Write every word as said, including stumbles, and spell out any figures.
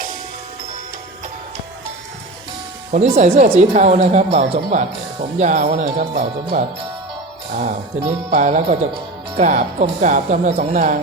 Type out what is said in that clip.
คนที่ใส่เสื้อสีเทานะครับเบ่าวสมบัติผมยาวนะครับเบ่าวสมบัติ อ้าวทีนี้ไปแล้วก็จะกราบก้มกราบเจ้าแม่สองนาง